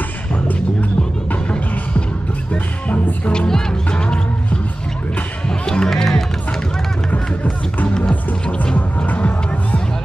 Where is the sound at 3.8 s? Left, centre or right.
Left.